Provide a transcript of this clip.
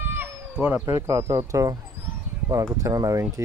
Kwa unapeleka watoto wanakutana na wengine.